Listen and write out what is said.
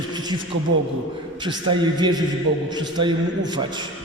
Przeciwko Bogu, przestaje wierzyć Bogu, przestaje Mu ufać.